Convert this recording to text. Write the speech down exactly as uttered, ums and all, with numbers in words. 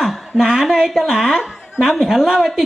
ನಾನು ಐತಲ್ಲ ನಮ್ಮ ಎಲ್ಲ ಒತ್ತಿ.